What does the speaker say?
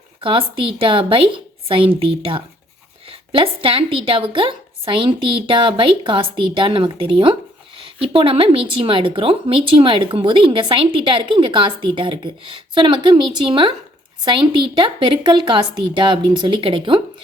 Cos theta by sine theta plus tan தீட்டாவுக்கு sine theta by cos தீட்டான்னு நமக்கு தெரியும். இப்போ நம்ம மீச்சிமா எடுக்கிறோம். மீச்சிமா எடுக்கும்போது இங்கே சைன் தீட்டா இருக்குது, இங்கே காஸ் தீட்டா இருக்குது. ஸோ நமக்கு மீச்சிமா சைன் தீட்டா பெருக்கல் காஸ் தீட்டா அப்படின்னு சொல்லி கிடைக்கும்.